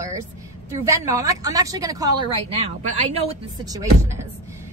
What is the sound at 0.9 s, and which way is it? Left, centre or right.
A woman's voice, centre.